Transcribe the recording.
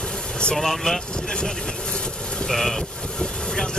Son anda. Bir de şuna dikkat et. Tamam. Bir anda.